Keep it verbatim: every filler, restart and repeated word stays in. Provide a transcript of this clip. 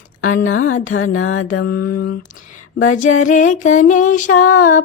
అనాథనాదం భజరే Ganesha.